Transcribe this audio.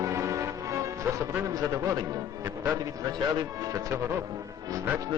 З особливим задоволенням депутати відзначали, що цього року значно